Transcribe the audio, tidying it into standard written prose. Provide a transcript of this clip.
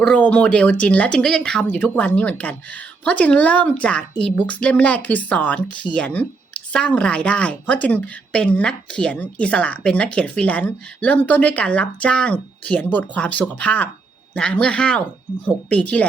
Role model จินและจินก็ยังทำอยู่ทุกวันนี้เหมือนกัน เพราะจินเริ่มจากอีบุ๊กเล่มแรกคือสอนเขียนสร้างรายได้ เพราะจินเป็นนักเขียนอิสระเป็นนักเขียนฟรีแลนซ์เริ่มต้นด้วยการรับจ้างเขียนบทความสุขภาพนะเมื่อ5-6 ปีที่แล้ว